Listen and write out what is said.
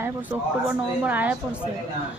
আয়া পড়ছে, October November আয়া পড়ছে।